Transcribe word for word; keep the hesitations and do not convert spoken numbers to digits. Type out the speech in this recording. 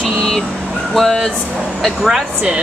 She was aggressive.